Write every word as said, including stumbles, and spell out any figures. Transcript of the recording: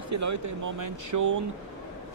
Die Leute im Moment schon.